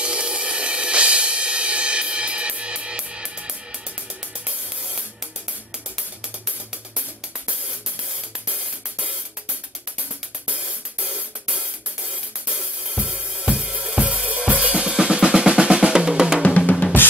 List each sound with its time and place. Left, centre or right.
0.0 s music: right
10.5 s music: right
12.1 s cymbal: centre
14.1 s drum kit: right
14.8 s drum kit: centre
15.3 s drum: right
16.4 s drum kit: left